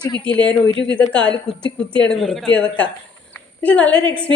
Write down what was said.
കിട്ടിയില്ല. ഞാൻ ഒരുവിധം കാല് കുത്തി കുത്തിയാണ് നിർത്തിയതൊക്കെ. പക്ഷെ നല്ലൊരു.